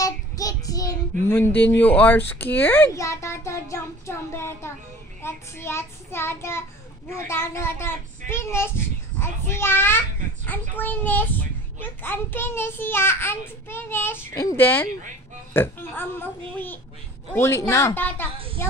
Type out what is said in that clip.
Kitchen. And then you are scared? Yeah, tata, jump, jump, better. That's yes, tata. Go down, tata. Finish. Yeah, and finish. You can finish, yeah, and finish. And then? We Uli na. Tata.